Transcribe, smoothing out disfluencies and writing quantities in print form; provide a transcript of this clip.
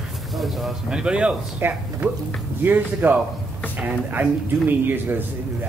That's awesome. Anybody else? Yeah, years ago, and I do mean years ago,